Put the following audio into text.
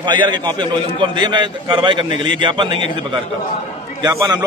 FIR की copy हम लोग उनको हम दे रहे हैं कार्रवाई करने के लिए। ज्ञापन नहीं है किसी प्रकार का ज्ञापन हम लोग।